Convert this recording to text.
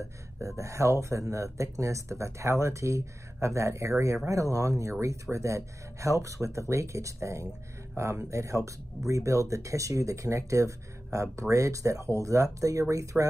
the health and the thickness, the vitality of that area right along the urethra that helps with the leakage thing. It helps rebuild the tissue, the connective bridge that holds up the urethra.